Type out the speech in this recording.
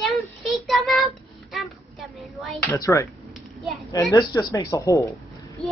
Then take them out and put them in, right? That's right. Yeah. And this just makes a hole.